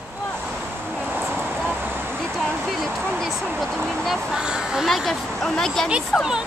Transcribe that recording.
Ont été enlevés le 30 décembre 2009 en Afghanistan.